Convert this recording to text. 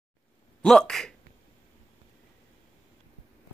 Look!